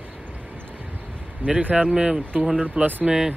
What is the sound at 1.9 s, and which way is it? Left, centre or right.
Speech, centre.